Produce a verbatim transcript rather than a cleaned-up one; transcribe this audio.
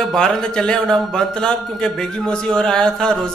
बाहर चले हम बन तालाब, क्योंकि बेगी मौसी और आया था रोजा।